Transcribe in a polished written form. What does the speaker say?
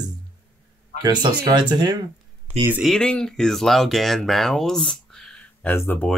Go subscribe to him. He's eating his Lao Gan Maos, as the boy.